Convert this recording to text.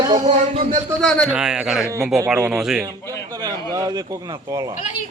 હા, અહીંયા કણે બંબો પાડવાનો છે. કોકના તોલા.